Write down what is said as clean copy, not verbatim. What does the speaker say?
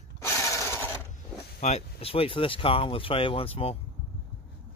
Right, let's wait for this car and we'll try it once more.